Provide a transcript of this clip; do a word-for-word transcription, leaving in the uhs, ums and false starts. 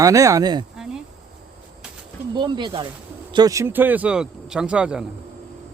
안 해, 안 해. 아니? 그럼 뭔 배달? 저 쉼터에서 장사하잖아.